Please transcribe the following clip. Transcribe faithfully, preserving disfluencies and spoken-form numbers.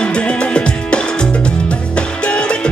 (no speech)